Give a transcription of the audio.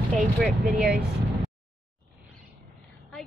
Favorite videos. Hi.